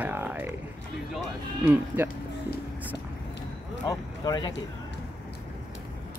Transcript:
係，嗯，一、二、三。好，到你 Jackie。